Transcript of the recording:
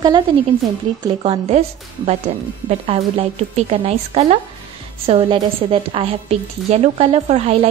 Color, then you can simply click on this button. But I would like to pick a nice color. So let us say that I have picked yellow color for highlight.